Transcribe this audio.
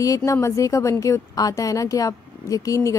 ये इतना मज़े का बन के आता है ना कि आप यकीन नहीं।